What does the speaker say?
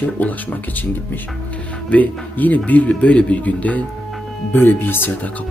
Ulaşmak için gitmiş. Ve yine böyle bir günde böyle bir hissiyata kapılmış.